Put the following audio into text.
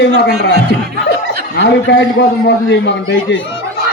చేయమాకండి రా. 4 ప్యాకెట్ల కోసం మోసం చేయమాకండి దయచేసి.